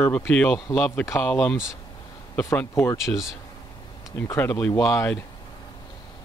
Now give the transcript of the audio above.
Curb appeal, love the columns. The front porch is incredibly wide.